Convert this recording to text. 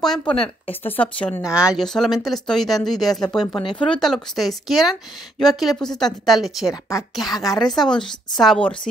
Pueden poner, esto es opcional, yo solamente le estoy dando ideas, le pueden poner fruta, lo que ustedes quieran. Yo aquí le puse tantita lechera para que agarre saborcito.